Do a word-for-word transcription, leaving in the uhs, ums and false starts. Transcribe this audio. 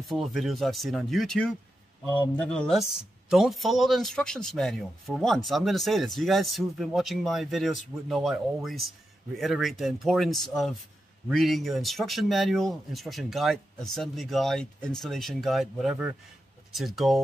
Full of videos I've seen on YouTube. Um, nevertheless, don't follow the instructions manual for once. I'm gonna say this. You guys who've been watching my videos would know I always reiterate the importance of reading your instruction manual, instruction guide, assembly guide, installation guide, whatever, to go.